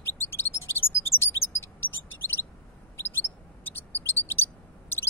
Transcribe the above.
(no speech)